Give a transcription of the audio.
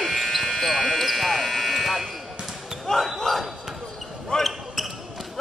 Go, I know you're tired.